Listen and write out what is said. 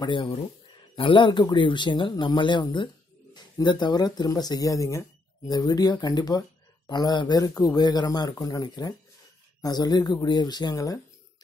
வரும். நல்லா இருக்கக்கூடிய விஷயங்கள் நம்மளே வந்து இந்த தவறை திரும்ப செய்யாதீங்க. இந்த வீடியோ கண்டிப்பாக பல பேருக்கு உபயோகரமாக இருக்கும்னு நினைக்கிறேன். நான் சொல்லியிருக்கக்கூடிய விஷயங்களை.